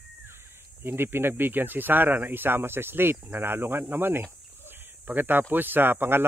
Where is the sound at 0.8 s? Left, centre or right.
Right.